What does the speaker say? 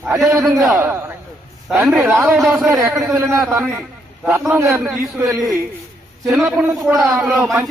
అదేవిధంగా తండ్రి రాఘవదాస్ గారు ఎక్కడికి వెళ్ళినా తనని రత్నం గారిని తీసుకువెళ్లి చిన్నప్పటి నుంచి కూడా ఆమెలో మంచి